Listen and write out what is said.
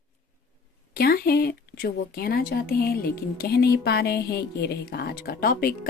क्या है जो वो कहना चाहते हैं लेकिन कह नहीं पा रहे हैं, ये रहेगा आज का टॉपिक।